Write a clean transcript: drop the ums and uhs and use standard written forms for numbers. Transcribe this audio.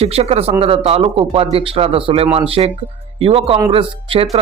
ಶಿಕ್ಷಕರ ಸಂಘದ ತಾಲೂಕು ಉಪಾಧ್ಯಕ್ಷರಾದ ಸುಲೇಮಾನ್ ಶೇಖ್, ಯುವ ಕಾಂಗ್ರೆಸ್ ಕ್ಷೇತ್ರ.